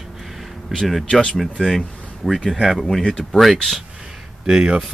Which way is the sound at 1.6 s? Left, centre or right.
Centre.